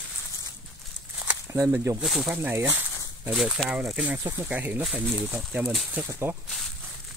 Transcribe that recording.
Nên mình dùng cái phương pháp này á, là về sau là cái năng suất nó cải thiện rất là nhiều cho mình, rất là tốt.